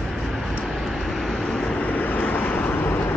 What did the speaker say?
(no speech)